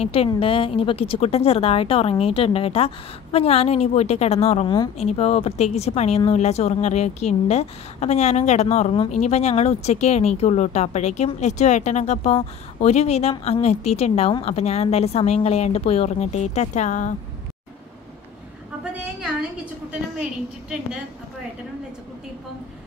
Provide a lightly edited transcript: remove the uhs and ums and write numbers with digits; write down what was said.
ണ്ട്. ഇനിയിപ്പോൾ കിച്ചുക്കുട്ടൻ ചെറുതായിട്ട് ഉറങ്ങിയിട്ടുണ്ട് കേട്ടോ. അപ്പോൾ ഞാനും ഇനി പോയിട്ട് കിടന്നുറങ്ങും. ഇനിയിപ്പോൾ പ്രത്യേകിച്ച് പണിയൊന്നുമില്ല, ചോറും കറിയൊക്കെ ഉണ്ട്. അപ്പോൾ ഞാനും കിടന്നുറങ്ങും. ഇനിയിപ്പോൾ ഞങ്ങൾ ഉച്ചയ്ക്കേ എണീക്കുള്ളൂ കേട്ടോ. അപ്പോഴേക്കും ലച്ചു ഏട്ടനൊക്കെ ഇപ്പോൾ ഒരുവിധം അങ്ങ് എത്തിയിട്ടുണ്ടാവും. അപ്പോൾ ഞാൻ എന്തായാലും സമയം കളയാണ്ട് പോയി ഉറങ്ങട്ടെ. ടാറ്റാ. അപ്പോൾ ദേ ഞാനും കിച്ചുക്കുട്ടനും എണീറ്റിട്ടുണ്ട്. അപ്പോൾ ഏട്ടനും ലച്ചുക്കുട്ടി ഇപ്പം